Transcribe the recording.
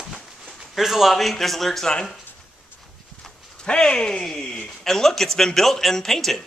Here's the lobby. There's a Lyric sign. Hey! And look, it's been built and painted.